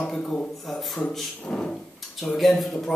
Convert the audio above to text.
Tropical fruits. So again, for the price.